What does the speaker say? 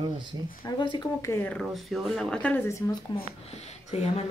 Algo así. Algo así como que roseola. Ahorita les decimos cómo se llama.